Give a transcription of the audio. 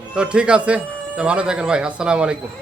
তো ঠিক আছে, তো ভালো থাকেন ভাই, আসসালামু আলাইকুম।